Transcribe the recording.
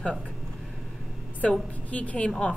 Hook. So he came off.